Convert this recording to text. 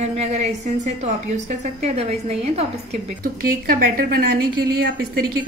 घर में अगर एसेंस है तो आप यूज़ कर सकते हैं, अदरवाइज नहीं है तो आप स्किप भी। तो केक का बैटर बनाने के लिए आप इस तरीके का